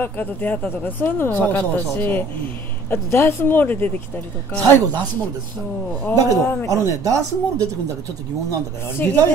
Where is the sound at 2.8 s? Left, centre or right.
Left.